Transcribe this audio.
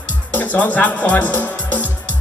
จักสองสามก่อน